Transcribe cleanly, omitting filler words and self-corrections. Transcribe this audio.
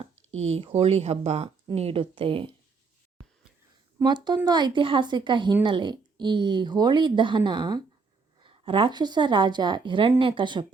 ಈ ಹೋಳಿ ಹಬ್ಬ ನೀಡುತ್ತೆ. ಮತ್ತೊಂದು ಐತಿಹಾಸಿಕ ಹಿನ್ನೆಲೆ, ಈ ಹೋಳಿ ದಹನ ರಾಕ್ಷಸ ರಾಜ ಹಿರಣ್ಯಕಶಪು.